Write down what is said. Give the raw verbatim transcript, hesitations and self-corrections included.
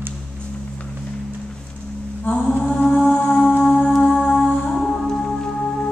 Ah.